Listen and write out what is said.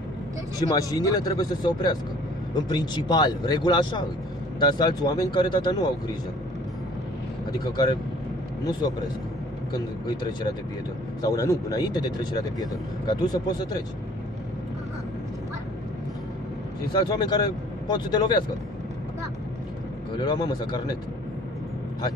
Și mașinile trebuie să se oprească. În principal, regula așa. Dar sunt alți oameni care, tata, nu au grijă. Adică care nu se opresc când îi trecerea de pietoni. Sau una, nu, înainte de trecerea de pietoni. Ca tu să poți să treci. Și sunt alți oameni care pot să te lovească. Da. Că le lua mama sa carnet. Hai.